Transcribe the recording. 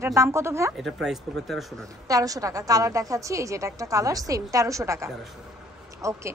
এটার দাম কত ভাইয়া? এটা প্রাইস পড়বে 1300 টাকা। 1300 টাকা। কালার দেখাচ্ছি, এই যে এটা একটা কালার, সেম 1300 টাকা। 1300। ওকে।